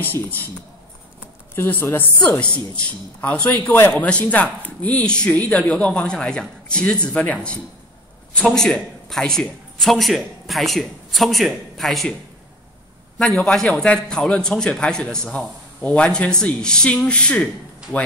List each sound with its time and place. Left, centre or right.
0.0 s a woman's voice: left
1.5 s a woman's voice: left
2.4 s speech: centre
8.5 s a man's voice: centre
13.2 s a man's voice: centre